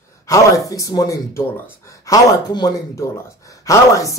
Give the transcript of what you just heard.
How I fix money in dollars, how I put money in dollars, how I